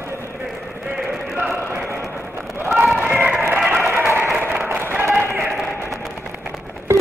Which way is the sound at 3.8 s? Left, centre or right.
Right.